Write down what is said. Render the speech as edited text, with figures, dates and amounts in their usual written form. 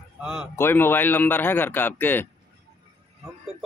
हाँ। कोई mobile number है घर का आपके? हमको।